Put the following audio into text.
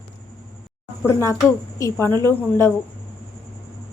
అప్పుడు నాకు ఈ పనులు ఉండవు.